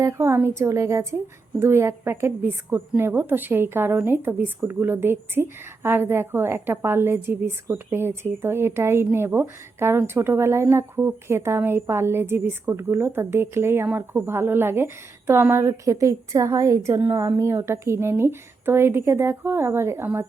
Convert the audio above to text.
দেখো আমি চলে গেছি 2-1 প্যাকেট বিস্কুট নেব, তো সেই কারণেই তো বিস্কুটগুলো দেখছি। আর দেখো একটা পার্লেজি বিস্কুট পেয়েছি, তো এটাই নেব, কারণ ছোটোবেলায় না খুব খেতাম এই পার্লেজি বিস্কুটগুলো, তো দেখলেই আমার খুব ভালো লাগে, তো আমার খেতে ইচ্ছা হয়, এই জন্য আমি ওটা কিনে নিই। তো এইদিকে দেখো আবার আমার